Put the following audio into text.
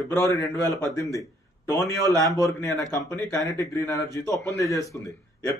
ఫిబ్రవరి 2018 టోనియో Lamborghini అనే company kinetic green ఎనర్జీతో ఒప్పందం చేసుకుంది.